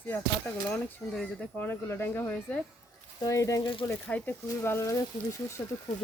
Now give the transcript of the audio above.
পাতাগুলো অনেক সুন্দর, এই যে দেখো অনেকগুলো ডেঙ্গা হয়েছে। তো এই ডেঙ্গাগুলো খাইতে খুবই ভালো লাগে, খুবই সুস্বাদু, খুবই।